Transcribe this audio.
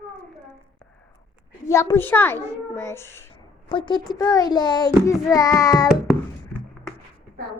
Yapışaymış. Paketi böyle güzel.